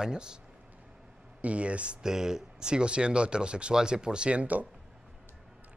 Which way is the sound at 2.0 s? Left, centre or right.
Centre.